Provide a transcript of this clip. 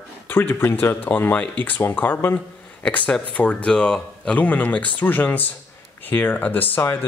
3D printed on my X1 Carbon, except for the aluminum extrusions here at the side.